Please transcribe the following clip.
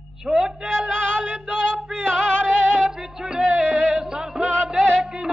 چھوٹے لال دو پیارے وچھڑے سرسا دے۔